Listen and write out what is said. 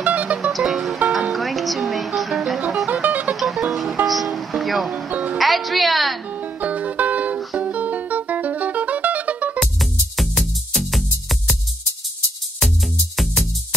New day. I'm going to make him an offer he can't refuse. Yo, Adrian!